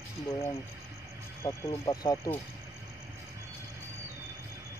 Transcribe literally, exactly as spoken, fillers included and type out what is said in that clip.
Boyang empat puluh empat satu.